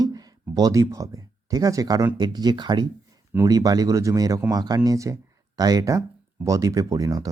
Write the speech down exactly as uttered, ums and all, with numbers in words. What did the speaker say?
বদ্বীপ হবে, ঠিক আছে? কারণ এটি যে খাড়ি, নুড়ি বালিগুলো জমে এরকম আকার নিয়েছে, তাই এটা বদ্বীপে পরিণত।